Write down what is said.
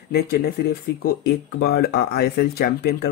ने Chennai city FC को एक बार आईएसएल चैंपियन।